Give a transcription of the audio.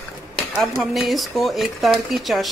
अब हमने इसको एक तार की चाशनी।